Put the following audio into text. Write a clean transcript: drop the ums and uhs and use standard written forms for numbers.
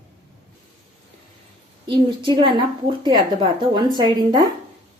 ಈ ಮಿರ್ಚಿಗಳನ್ನು ಪೂರ್ತಿ ಅದ್ದಬಾರ್ದು, ಒಂದು ಸೈಡಿಂದ.